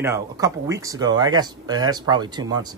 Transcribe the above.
A couple weeks ago, I guess that's probably 2 months.